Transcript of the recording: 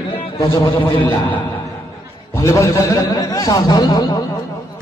ଗଜପତି ଜିଲ୍ଲା। Volleyball channel Sahal.